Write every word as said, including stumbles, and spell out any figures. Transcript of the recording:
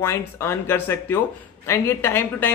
Points earn कर सकते हो। एंड ये time to time.